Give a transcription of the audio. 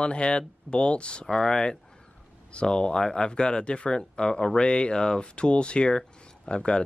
Head bolts. All right, so I've got a different array of tools here. I've got a